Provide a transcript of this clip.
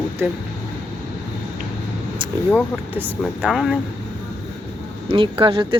Йогурти, сметани. Нік каже, ти